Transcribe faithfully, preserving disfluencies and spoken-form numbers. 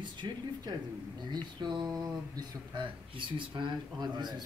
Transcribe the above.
دویست چه lift کرده بودی؟ دویست و بیست و پنج. دویست و بیست و پنج. آها، دویست و بیست.